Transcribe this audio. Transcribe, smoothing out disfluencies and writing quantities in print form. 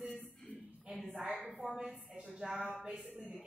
And desired performance at your job, basically the